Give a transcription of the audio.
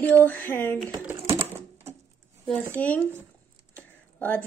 Video and you are seeing.